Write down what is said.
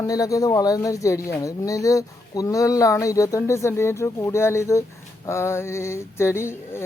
മണ്ണിലൊക്കെ ഇത് വളരുന്നൊരു ചെടിയാണ്. പിന്നെ ഇത് കുന്നുകളിലാണ് 22 സെൻറ്റിമീറ്റർ കൂടിയാൽ ഇത് ഈ ചെടി.